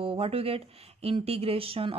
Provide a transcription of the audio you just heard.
What we get? Integration.